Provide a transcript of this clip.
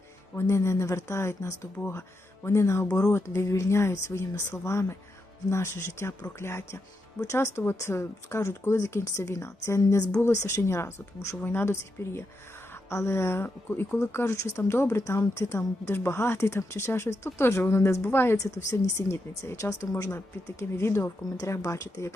Вони не навертають нас до Бога, вони, наоборот, вивільняють своїми словами в наше життя прокляття. Бо часто от скажуть, коли закінчиться війна. Це не збулося ще ні разу, тому що війна до сих пір є. Але і коли кажуть щось там добре, там ти там будеш багатий, там чи ще щось, то теж воно не збувається, то все нісенітниця. І часто можна під такими відео в коментарях бачити, як